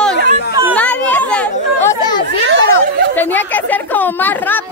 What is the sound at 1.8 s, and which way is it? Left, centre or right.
Chatter, centre.